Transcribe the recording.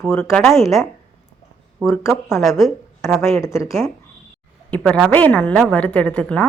ஒரு கடாயில் ஒரு கப் அளவு ரவை எடுத்திருக்கேன். இப்போ ரவையை நல்லா வறுத்து எடுத்துக்கலாம்.